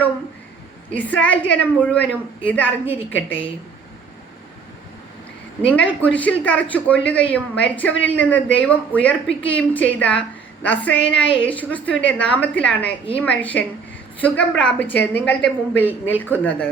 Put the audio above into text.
Israel ജനം മുഴുവനും ഇതറിഞ്ഞിരിക്കട്ടെ. നിങ്ങൾ കുരിശിൽ തറച്ചു കൊല്ലുകയും മരിച്ചവരിൽ നിന്ന് ദൈവം ഉയർപ്പിക്കുകയും ചെയ്ത നസറായനായ യേശുക്രിസ്തുവിന്റെ നാമത്തിലാണ് ഈ മനുഷ്യൻ സുഖം പ്രാപിച്ച് നിങ്ങളുടെ മുമ്പിൽ നിൽക്കുന്നത്.